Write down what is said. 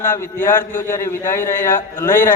વિદ્યાર્થીઓ જ્યારે વિદાય લઈ રહ્યા.